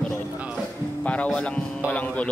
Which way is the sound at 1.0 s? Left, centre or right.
Centre.